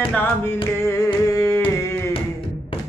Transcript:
না মিলে।